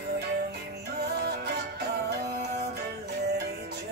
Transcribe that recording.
조용히 막을 내리죠.